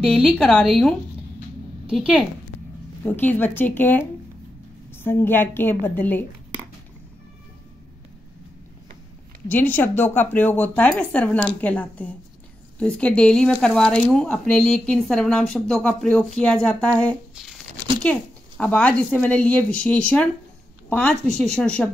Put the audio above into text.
Daily करा रही हूँ, ठीक है, क्योंकि इस बच्चे के संज्ञा के बदले जिन शब्दों का प्रयोग होता है वे सर्वनाम कहलाते हैं। तो इसके डेली मैं करवा रही हूँ अपने लिए किन सर्वनाम शब्दों का प्रयोग किया जाता है, ठीक है। अब आज इसे मैंने लिए विशेषण, 5 विशेषण शब्द।